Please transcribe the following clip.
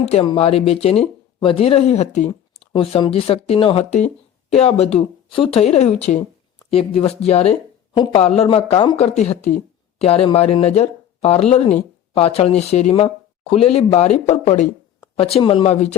તેમ મારી બેચેની વધી રહી હતી. હું સમજી શકતી ન હતી કે આ બધું શું થઈ રહ્યું છે. એક દિવસ જ્યારે હું પાર્લરમાં કામ કરતી હતી, ત્યારે મારી નજર પાર્લરની પાછળની શેરીમાં ખુલેલી બારી પર પડી. પછી મનમાં વિચાર.